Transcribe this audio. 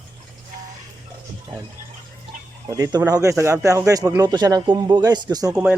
Yan. So dito muna ako guys, nag-aantay ako guys, magluto siya ng kumbo guys. Gusto ko kumain.